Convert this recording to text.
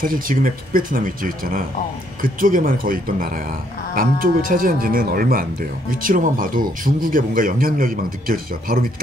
사실 지금의 북베트남 위치 있잖아. 그쪽에만 거의 있던 나라야. 남쪽을 차지한 지는 얼마 안 돼요. 위치로만 봐도 중국의 뭔가 영향력이 막 느껴지죠. 바로 밑에.